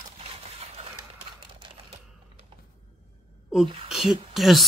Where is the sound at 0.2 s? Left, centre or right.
Right.